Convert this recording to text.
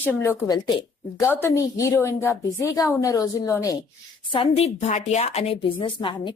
విషయంలోకి వెళ్తే గౌతమి హీరోయిన్ గా బిజీగా ఉన్న రోజుల్లోనే సందీప్ భాటియా అనే బిజినెస్ మ్యాన్ ని